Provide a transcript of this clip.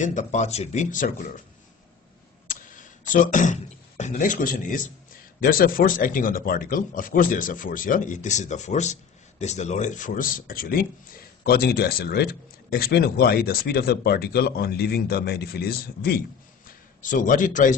The path should be circular. So the next question is, there's a force acting on the particle. Of course there's a force here. If this is the force, this is the Lorentz force actually, causing it to accelerate. Explain why the speed of the particle on leaving the magnetic field is v. So what it tries